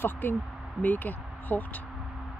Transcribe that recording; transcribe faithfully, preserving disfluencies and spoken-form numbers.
Fucking mega hårdt.